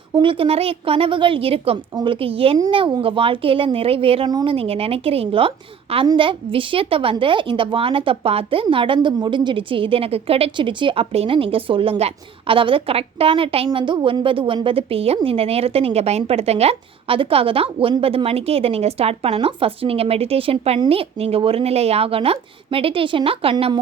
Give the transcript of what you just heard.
உங்களுக்கு நிறைய கனவுகள் இருக்கும். உங்களுக்கு என்ன உங்கள் வாழ்க்கையில் நிறைவேறணும்னு நீங்கள் நினைக்கிறீங்களோ அந்த விஷயத்தை வந்து இந்த வானத்தை பார்த்து நடந்து முடிஞ்சிடுச்சு, இது எனக்கு கிடைச்சிடுச்சு அப்படின்னு நீங்கள் சொல்லுங்கள். அதாவது கரெக்டான டைம் வந்து 9:09 PM. இந்த நேரத்தை நீங்கள் பயன்படுத்துங்க. அதுக்காக தான் 9 மணிக்கே இதை நீங்கள் ஸ்டார்ட் பண்ணணும். ஃபஸ்ட்டு நீங்கள் மெடிடேஷன் பண்ணி நீங்கள் ஒரு நிலை ஆகணும். மெடிடேஷன்னா கண்ணை